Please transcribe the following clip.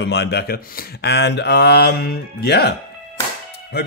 Mind Becca. And yeah. Hope